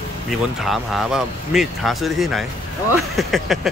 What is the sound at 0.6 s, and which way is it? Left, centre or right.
Speech, centre.